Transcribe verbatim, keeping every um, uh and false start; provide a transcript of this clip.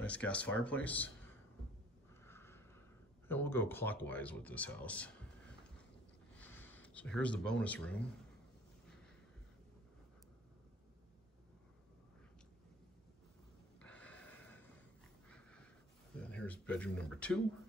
Nice gas fireplace. And we'll go clockwise with this house. So here's the bonus room. And here's bedroom number two.